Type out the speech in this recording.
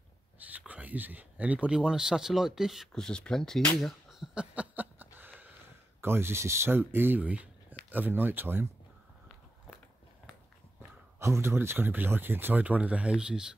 This is crazy. Anybody want a satellite dish? Because there's plenty here. Guys, this is so eerie of a night time. I wonder what it's going to be like inside one of the houses.